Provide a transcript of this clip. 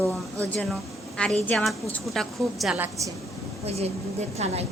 ওই জন্য। আর এই যে আমার পুচকুটা খুব জ্বালাচ্ছে ওই যে দুধের থালায়।